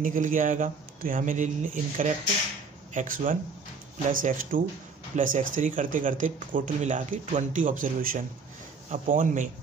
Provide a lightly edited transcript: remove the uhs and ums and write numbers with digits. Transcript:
निकल के आएगा। तो यहाँ में ले लें incorrect x1 plus x2 plus x3 करते करते टोटल मिला के 20 ऑब्जर्वेशन अपॉन में।